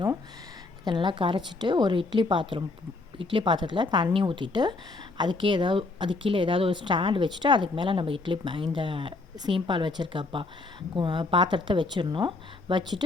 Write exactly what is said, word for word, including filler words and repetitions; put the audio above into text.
இதை நல்லா கரைச்சிட்டு ஒரு இட்லி பாத்திரம் இட்லி பாத்திரத்தில் தண்ணி ஊற்றிட்டு அதுக்கே ஏதாவது அது கீழே ஏதாவது ஒரு ஸ்டாண்ட் வச்சுட்டு அதுக்கு மேலே நம்ம இட்லி இந்த சீம்பால் வச்சுருக்க பா பாத்திரத்தை வச்சிடணும். வச்சுட்டு.